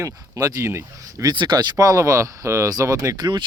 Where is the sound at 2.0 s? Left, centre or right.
Right.